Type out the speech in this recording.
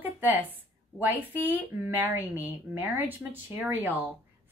Look at this. Wifey, marry me. Marriage material.